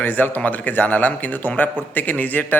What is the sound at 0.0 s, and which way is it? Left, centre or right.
Speech, left.